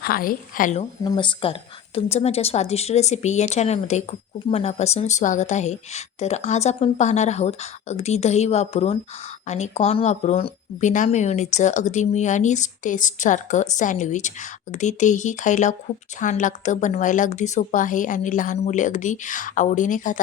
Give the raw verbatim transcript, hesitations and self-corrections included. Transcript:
हाय, hello, नमस्कार. तुमचं माझ्या स्वादिष्ट रेसिपी या चॅनलमध्ये खूप खूप मनापासून स्वागत आहे. तर आज आपण पाहणार आहोत अगदी दही वापरून आणि कॉर्न वापरून बिना मेयोनीचं अगदी मियानीज टेस्टसारखं सँडविच. अगदी तेही खायला खूप छान लागतं, बनवायला अगदी सोपं आहे आणि लहान मुले अगदी आवडीने खातात.